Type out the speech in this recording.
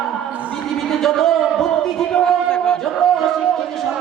পৃথিবীতে যত বুদ্ধিজীবী হোক, যত শিক্ষিত।